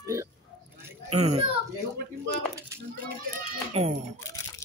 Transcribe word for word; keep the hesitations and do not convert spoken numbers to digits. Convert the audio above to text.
Mm. Mm.